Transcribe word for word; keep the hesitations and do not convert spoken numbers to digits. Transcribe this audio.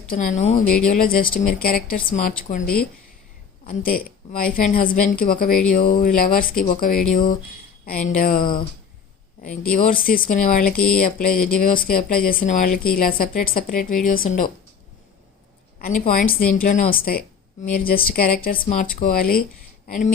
చెప్తున్నాను వీడియోలో జస్ట్ మీరు క్యారెక్టర్స్ మార్చుకోండి అంతే. వైఫ్ అండ్ హస్బెండ్కి ఒక వీడియో, లవర్స్కి ఒక video, and divorce తీసుకునే వాళ్ళకి అప్లై డివోర్స్కి అప్లై చేసిన వాళ్ళకి ఇలా separate separate videos ఉండవు. అన్ని పాయింట్స్ దీంట్లోనే వస్తాయి. మీరు జస్ట్ క్యారెక్టర్స్ మార్చుకోవాలి అండ్.